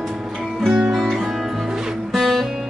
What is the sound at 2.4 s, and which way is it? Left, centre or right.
Music, centre.